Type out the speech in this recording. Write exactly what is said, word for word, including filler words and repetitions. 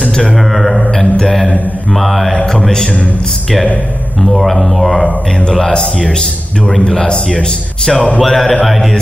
To her, and then my commissions get more and more in the last years, during the last years. So what are the ideas?